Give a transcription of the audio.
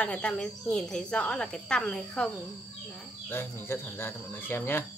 Người ta mới nhìn thấy rõ là cái tăm hay không. Đấy. Đây, mình sẽ thẳng ra cho mọi người xem nhé.